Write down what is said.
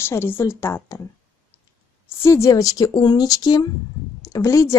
Результаты. Все девочки умнички. В Лиде.